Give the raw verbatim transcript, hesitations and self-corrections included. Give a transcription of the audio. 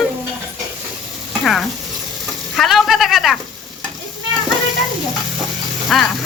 हा, हलव कदा कदा. इसमें हळद डाल. हा.